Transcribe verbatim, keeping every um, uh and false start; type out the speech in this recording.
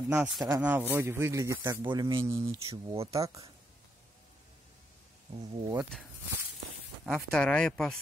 Одна сторона вроде выглядит так более-менее ничего так. Вот. А вторая